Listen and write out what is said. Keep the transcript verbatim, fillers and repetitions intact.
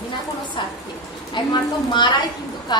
বিনা কোনো স্বার্থে। একমাত্র মারাই কিন্তু।